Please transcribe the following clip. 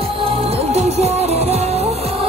눈동자 아래로.